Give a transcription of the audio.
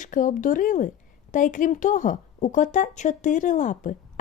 Обдурили, та й крім того, у кота чотири лапи.